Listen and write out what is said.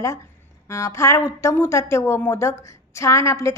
फार उत्तम होतात ते मोदक, छान आपले.